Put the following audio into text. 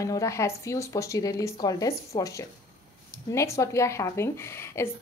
Minora has fused posteriorly is called as Forchel. Next, what we are having is